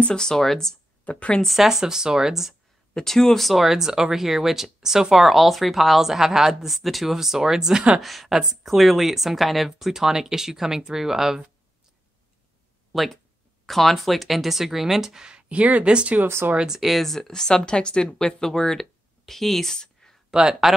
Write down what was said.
Of Swords, the Princess of Swords, the Two of Swords over here, which so far all three piles have had this, the Two of Swords. That's clearly some kind of plutonic issue coming through of like conflict and disagreement. Here, this Two of Swords is subtexted with the word peace, but I